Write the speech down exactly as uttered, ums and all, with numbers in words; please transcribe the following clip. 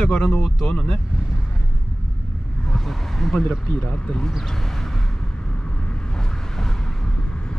Agora no outono, né? Uma bandeira pirata ali.